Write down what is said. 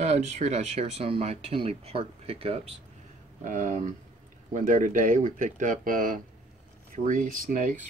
I just figured I'd share some of my Tinley Park pickups. Went there today. We picked up 3 snakes.